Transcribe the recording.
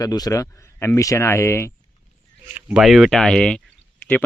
दुसरं ॲम्बिशन आहे, बायोविटा आहे, ते पण.